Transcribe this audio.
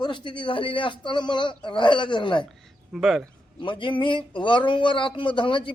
परिस्थिती झालेली असताना मला राहायला घर नाही. म्हणजे मी वारंवार आत्मधनाची.